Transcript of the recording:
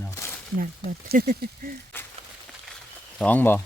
นั่นนั่น สองบ่